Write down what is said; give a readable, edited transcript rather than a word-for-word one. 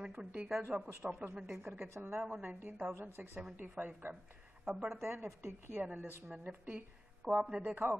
720 का। जो आपको stop loss maintain करके चलना है वो 19,675 का। अब बढ़ते हैं निफ्टी की एनालिस्ट में। निफ्टी को आपने देखा।